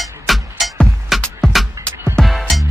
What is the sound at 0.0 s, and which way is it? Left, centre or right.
Music, centre.